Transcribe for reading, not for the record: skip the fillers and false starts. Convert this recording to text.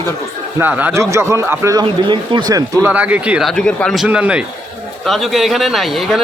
না, রাজউক যখন আপনি যখন বিল্ডিং তুলছেন, তোলার আগে কি রাজউকের পারমিশন নেন নাই? রাজউকের এখানে নাই, এখানে।